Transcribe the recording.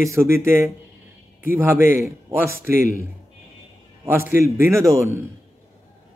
এই ছবিতে কিভাবে অশ্লীল অশ্লীল বিনোদন।